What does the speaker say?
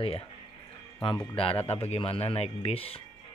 Ya, mabuk darat apa gimana naik bis.